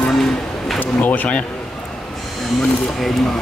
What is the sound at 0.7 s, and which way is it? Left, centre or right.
Speech, left.